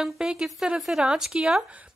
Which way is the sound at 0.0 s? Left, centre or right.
Centre.